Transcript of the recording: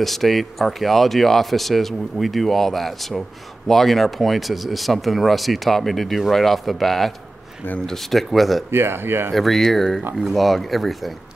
The state archaeology offices, we do all that. So logging our points is something Rusty taught me to do right off the bat. And to stick with it. Yeah. Every year you log everything.